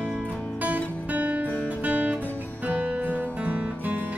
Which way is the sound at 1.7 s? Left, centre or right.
Right.